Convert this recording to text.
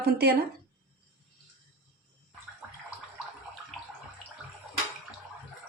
आपण तेलात.